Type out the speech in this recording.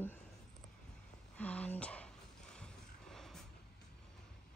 And.